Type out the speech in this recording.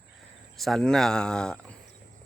สัน